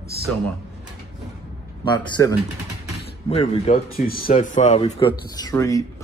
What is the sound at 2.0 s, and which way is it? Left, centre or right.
A man's voice, centre.